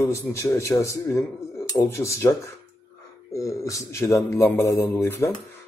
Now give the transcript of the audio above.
Odasının içerisi benim oldukça sıcak. Şeyden, lambalardan dolayı falan.